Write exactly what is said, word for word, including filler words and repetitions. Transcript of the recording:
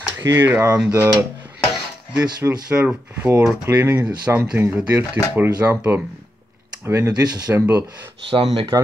Here, and uh, this will serve for cleaning something dirty. For example, when you disassemble some mechanical.